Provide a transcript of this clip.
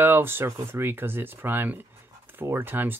Circle 3 because it's prime. 4 times